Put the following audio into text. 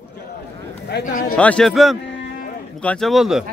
Ha, shefim. Bu qancha bo'ldi?